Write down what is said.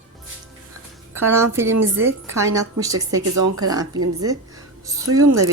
Karanfilimizi kaynatmıştık, 8-10 karanfilimizi. Suyunla.